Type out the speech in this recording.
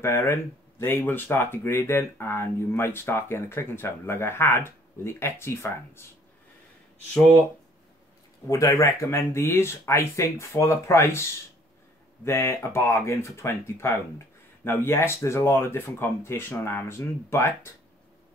Bearing, they will start degrading and you might start getting a clicking sound like I had with the Etsy fans. So, would I recommend these? I think for the price, they're a bargain for £20. Now, yes, there's a lot of different competition on Amazon, but